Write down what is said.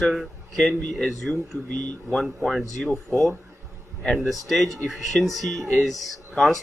Can be assumed to be 1.04 and the stage efficiency is constant.